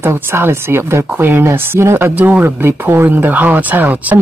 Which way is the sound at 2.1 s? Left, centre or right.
Right.